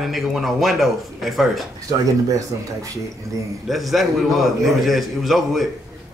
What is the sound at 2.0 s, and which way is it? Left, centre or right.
Speech, right.